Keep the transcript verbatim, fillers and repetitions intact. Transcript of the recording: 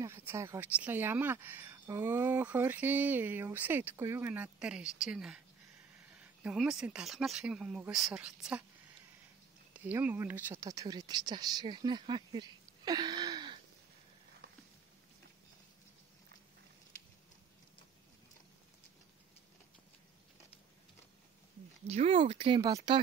Цайг уучлаа. Ямаа өө хөөрхий өвсөө идэхгүй юуг над дээр ирж байна. Нөх хүмүүсийн талх малх юм хүмүүгөөс сургацаа. Тэг юм өгнө гэж одоо төр идэрч байгаа шиг нэ. Юу өгдгийн бол доо.